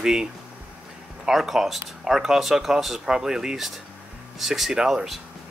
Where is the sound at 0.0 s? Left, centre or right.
Centre.